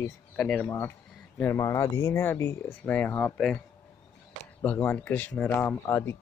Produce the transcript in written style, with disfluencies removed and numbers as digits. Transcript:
का निर्माणाधीन है अभी। इसमें यहाँ पे भगवान कृष्ण, राम आदि।